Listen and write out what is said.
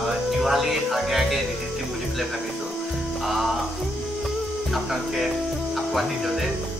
দিৱালীৰ আগে আগে ৰিলিজ দিম বুলি পেলাই ভাবিছোঁ। আপোনালোকে আঁকোৱালি ল'লে।